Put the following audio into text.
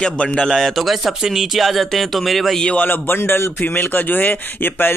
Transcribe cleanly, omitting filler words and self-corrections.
क्या बंडल आया। तो गाइस सबसे नीचे आ जाते हैं। तो मेरे भाई ये वाला बंडल फीमेल का जो है ये पहले।